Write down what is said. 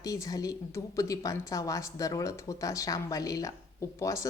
झाली. धूपदीपांचा वास दरवळत होता श्यामबालेला. उपवास.